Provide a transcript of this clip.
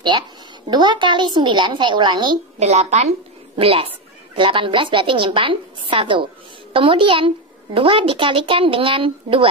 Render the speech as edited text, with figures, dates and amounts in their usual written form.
Ya. 2 kali 9 saya ulangi 18. 18 berarti nyimpan 1. Kemudian 2 dikalikan dengan 2.